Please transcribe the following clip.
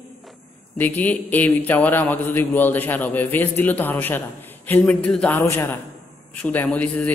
দেখি এই টাওয়ারে আমাকে যদি গ্লোয়াল দেয় সেরা হবে, ভেস্ট দিলে তো আরো সেরা, হেলমেট দিলে তো আরো সেরা। শুধু এমন দিছে যে।